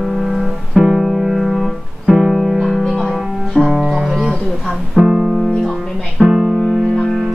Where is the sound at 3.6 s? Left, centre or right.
Centre.